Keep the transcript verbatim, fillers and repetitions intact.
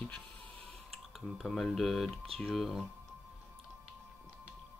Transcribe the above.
Comme pas mal de, de petits jeux, hein.